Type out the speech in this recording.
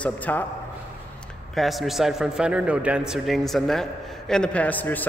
Up top. Passenger side front fender, no dents or dings on that. And the passenger side.